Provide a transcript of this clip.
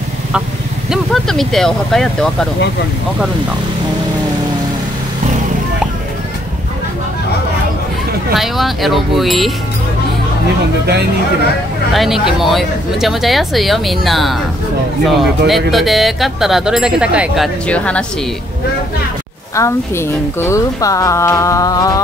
あ、でもパッと見てお墓屋ってわかる。わかるんだ。台湾 LV。日本で大人気の。大人気。もうむちゃむちゃ安いよみんな。そう、ネットで買ったらどれだけ高いかっちゅう話。安平古堡。